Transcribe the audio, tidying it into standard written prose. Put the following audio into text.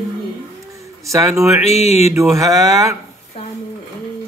Sanu'iduha.